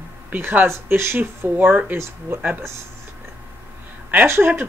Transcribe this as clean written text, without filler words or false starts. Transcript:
Because issue 4 is... I actually have to